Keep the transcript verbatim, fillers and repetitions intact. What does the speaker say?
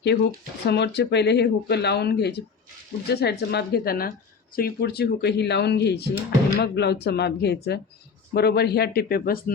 हे हुक समोरचे पहिले हे हुक लावून घ्यायचे. पुढच्या साईडचं माप घेताना सगळी पुढची हुकं ही लावून घ्यायची आणि मग ब्लाऊजचं माप घ्यायचं. बरोबर ह्या टिपेपासून.